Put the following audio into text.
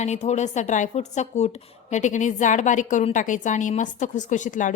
आणि थोडंसं ड्रायफ्रूटचा कूट या ठिकाणी जाड बारीक करून टाकायचा आणि मस्त खुसखुशीत लाडू.